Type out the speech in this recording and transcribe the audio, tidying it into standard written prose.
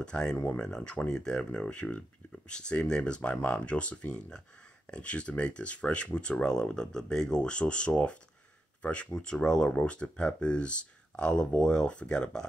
Italian woman on 20th Avenue. She was the same name as my mom, Josephine. And she used to make this fresh mozzarella. The bagel was so soft. Fresh mozzarella, roasted peppers, olive oil, forget about